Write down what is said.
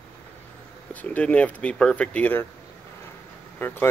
This one didn't have to be perfect either. Our